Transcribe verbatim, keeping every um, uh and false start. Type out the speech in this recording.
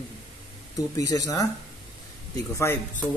Two pieces na Tiggo five. So,